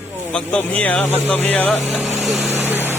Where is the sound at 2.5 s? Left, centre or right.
Right.